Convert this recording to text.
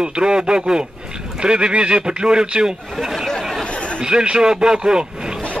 З другого боку три дивізії петлюрівців, з іншого боку.